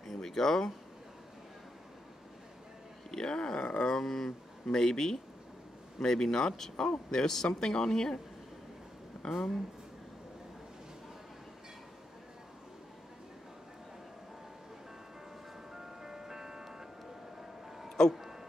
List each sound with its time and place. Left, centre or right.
0.0 s speech: centre
3.1 s speech: centre
9.1 s a sound: centre
15.7 s music: centre